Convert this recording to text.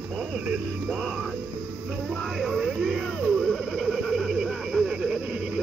On this spot. The fire in you!